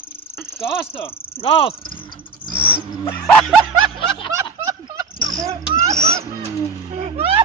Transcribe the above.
Gas da. Gas!